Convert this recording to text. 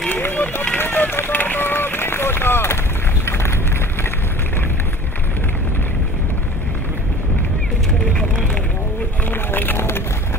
Vívota, Barna, vívota!